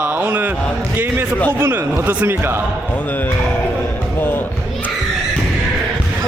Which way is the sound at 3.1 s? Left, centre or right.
Left.